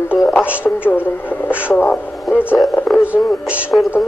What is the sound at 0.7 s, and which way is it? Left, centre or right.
Speech, left.